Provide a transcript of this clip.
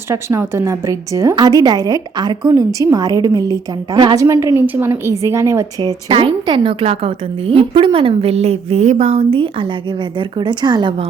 Construction అవుతున్న bridge అది direct Araku నుంచి మారేడుమిల్లి కంట. రాజమండ్రి నుంచి మనం ఈజీగానే వచ్చేయచ్చు. టైం 10 o'clock అవుతుంది. ఇప్పుడు మనం వెళ్ళే వే బాగుంది, అలాగే వెదర్ కూడా చాలా బాగుంది.